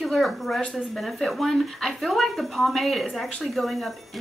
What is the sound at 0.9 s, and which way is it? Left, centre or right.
Speech, centre.